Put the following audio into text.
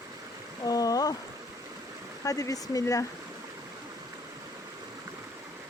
Oh. Hadi bismillah.